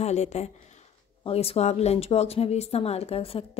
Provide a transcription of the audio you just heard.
खा लेता है। और इसको आप लंच बॉक्स में भी इस्तेमाल कर सकते हैं।